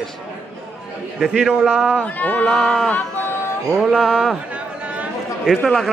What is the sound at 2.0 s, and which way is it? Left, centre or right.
Speech, left.